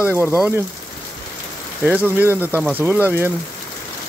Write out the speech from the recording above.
De Gordonio. Esos, miren, de Tamazula vienen.